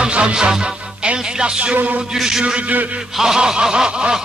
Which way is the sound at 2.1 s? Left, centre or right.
Centre.